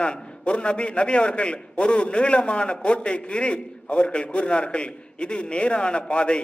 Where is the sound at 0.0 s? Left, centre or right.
Left.